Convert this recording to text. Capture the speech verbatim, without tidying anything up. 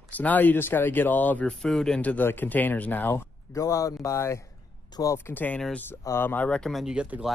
So now you just gotta get all of your food into the containers now. Go out and buy twelve containers. Um, I recommend you get the glass.